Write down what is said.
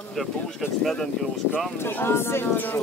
De bouse que tu mets dans une grosse corne. Ah, non, non, non.